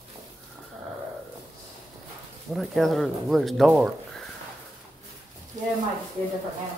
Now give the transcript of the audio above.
Well, that catheter looks dark. Yeah, it might just be a different.